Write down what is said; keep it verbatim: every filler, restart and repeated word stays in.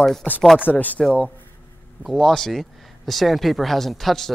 Spots that are still glossy. The sandpaper hasn't touched